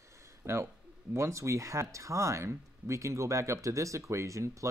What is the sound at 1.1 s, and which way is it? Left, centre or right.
Speech, right.